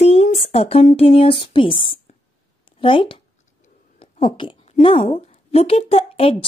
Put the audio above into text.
Seems a continuous piece, right? Okay, now look at the edge.